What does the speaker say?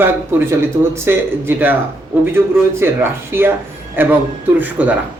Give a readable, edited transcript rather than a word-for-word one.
পরিচালিত হচ্ছে, যেটা অভিযোগ রয়েছে রাশিয়া এবং তুরস্ক দ্বারা।